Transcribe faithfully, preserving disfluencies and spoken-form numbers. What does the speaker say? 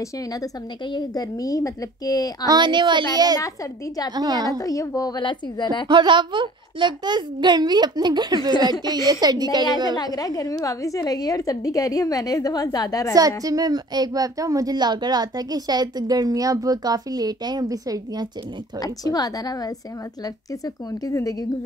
हुई ना तो सबने कहा ये गर्मी मतलब के आने, आने वाली है ना, सर्दी जाती हाँ। है ना, तो ये वो वाला सीजन है। और अब लगता है गर्मी अपने घर पे बैठी हुई है, सर्दी का ऐसा लग रहा है गर्मी वापस चलेगी और सर्दी कह रही है मैंने इस दफा ज्यादा रहना। सच में एक बार तो मुझे लग रहा था कि शायद गर्मियाँ अब काफी लेट है, अभी सर्दियाँ चलने थोड़ी। अच्छी बात है ना वैसे, मतलब कि सुकून की जिंदगी।